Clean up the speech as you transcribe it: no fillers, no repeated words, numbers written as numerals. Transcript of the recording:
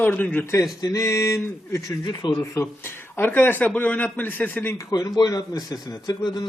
Dördüncü testinin üçüncü sorusu. Arkadaşlar, buraya oynatma listesi linki koyuyorum. Bu oynatma listesine tıkladığınız